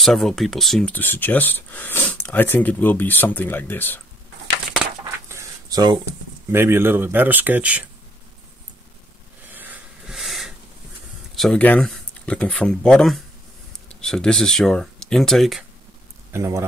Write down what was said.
Several people seem to suggest. I think it will be something like this. So maybe a little bit better sketch. So again, looking from the bottom. So this is your intake, and then what